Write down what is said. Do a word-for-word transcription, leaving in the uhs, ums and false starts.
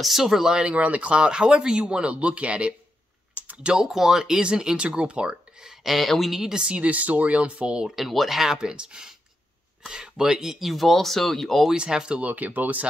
A silver lining around the cloud, however you want to look at it, Do Kwon is an integral part, and, and we need to see this story unfold and what happens. But you've also, you always have to look at both sides.